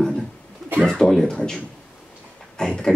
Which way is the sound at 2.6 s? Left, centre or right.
Centre.